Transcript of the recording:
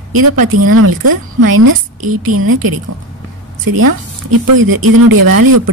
இதை பார்த்தீங்கன்னா நம்மளுக்கு -18 கிடைக்கும். சரியா? இப்போ இதனுடைய வேல்யூ.